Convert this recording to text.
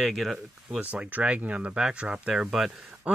It was like dragging on the backdrop there, but